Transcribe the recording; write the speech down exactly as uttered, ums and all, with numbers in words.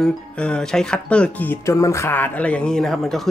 เอ่อใช้คัตเตอร์กรีดจนมันขาดอะไรอย่างนี้นะครับ มันก็ขึ้น